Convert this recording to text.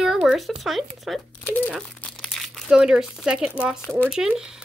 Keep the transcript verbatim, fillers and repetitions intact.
Or worse, that's fine, that's fine. Figure it out. Go into our second Lost Origin.